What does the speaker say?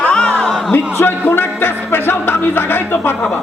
নিশ্চয় কোন একটা স্পেশাল দামি জায়গায় তো পাঠাবা।